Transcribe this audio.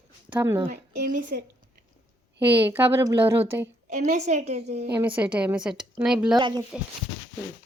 थांब ना. MA set. हे का बरं ब्लर होते? MA set आहे ते. MA set आहे, MA set नाही ब्लर. घेते.